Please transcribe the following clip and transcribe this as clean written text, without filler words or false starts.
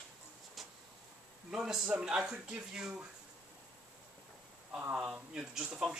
Not necessarily. I mean, I could give you, just the function.